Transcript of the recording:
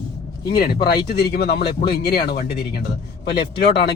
ഇങ്ങനെയാണ്. ഇപ്പോൾ റൈറ്റ് തിരിക്കുമ്പോൾ നമ്മൾ എപ്പോഴും ഇങ്ങനെയാണ് വണ്ടി തിരിക്കേണ്ടത്. ഇപ്പോൾ ലെഫ്റ്റിലോട്ടാണെങ്കിൽ.